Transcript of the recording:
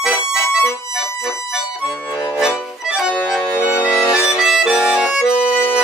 (no speech)